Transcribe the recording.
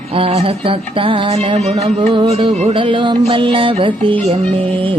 ஆக சத்தான உணவோடு உடலும் அவசியமே.